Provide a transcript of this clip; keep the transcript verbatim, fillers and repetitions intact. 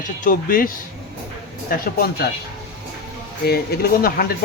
চারশো চব্বিশ, চারশো পঞ্চাশ, এগুলো কিন্তু হান্ড্রেড।